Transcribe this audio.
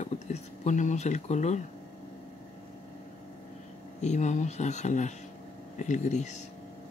Ponemos el color y vamos a jalar el gris.